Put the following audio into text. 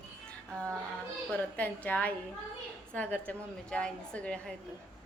परत त्यांच्या आई, सागरच्या मम्मीच्या आई सगळे आहेत.